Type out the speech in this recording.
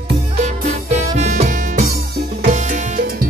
(no speech)